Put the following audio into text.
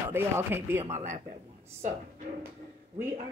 They all can't be in my lap at once. So we are